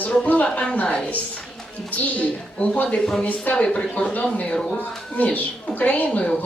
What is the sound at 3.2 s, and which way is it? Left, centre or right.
Speech, left.